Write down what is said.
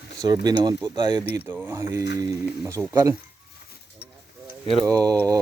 Survey naman po tayo dito ay masukal. Pero